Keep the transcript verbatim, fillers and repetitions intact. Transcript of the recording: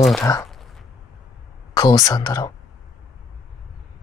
うだ、降参だろ。